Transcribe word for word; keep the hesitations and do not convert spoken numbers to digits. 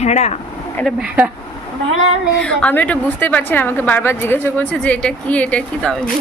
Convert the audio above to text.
ভেড়া, এটা ভেড়া। আমি এটা বুঝতে পারছি না, আমাকে বারবার জিজ্ঞাসা করছে যে এটা কি, এটা কি, তো আমি।